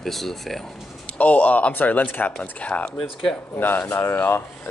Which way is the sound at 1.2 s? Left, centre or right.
Left.